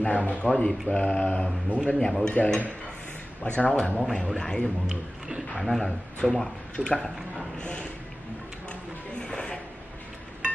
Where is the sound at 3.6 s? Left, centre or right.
Left.